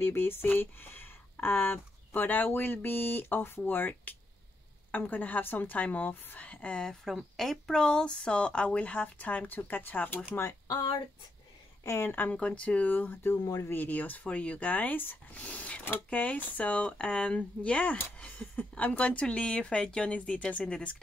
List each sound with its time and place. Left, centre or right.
0.0 s a woman's voice: left
7.3 s speech: centre; by 10.2 s left
12.0 s a woman's voice: left
12.4 s a woman's voice: left
14.2 s a woman's voice: left